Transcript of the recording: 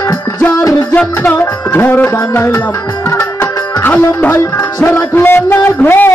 যার জন্য ঘর বানাইলাম আলম ভাই সে রাখলো না ঘর।